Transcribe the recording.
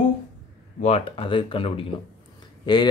What, அதை கண்டுபிடிக்கணும். Area.